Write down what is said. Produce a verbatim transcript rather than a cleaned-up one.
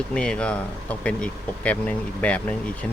นี่ก็ต้องเป็นอีกโปรแกรมหนึ่งอีกแบบหนึ่งอีกชนิด